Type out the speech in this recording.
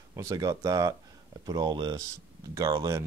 Once I got that, I put all this garland.